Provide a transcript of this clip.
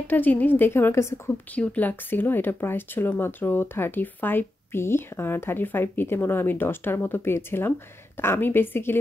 একটা জিনিস দেখে আমার কাছে খুব কিউট লাগছিল, এটা প্রাইস ছিল মাত্র 35p, আর 35pতে মনে হয় আমি 10টার মতো পেয়েছিলাম। তা আমি বেসিক্যালি